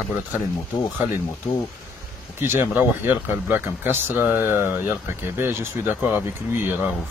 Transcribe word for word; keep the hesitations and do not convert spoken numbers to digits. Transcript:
ولا تخلي ال moto، خلي ال moto. وكي جاي مروح يلقى البلاكه مكسرة، يلقى كذا. Je suis d'accord avec lui راهو.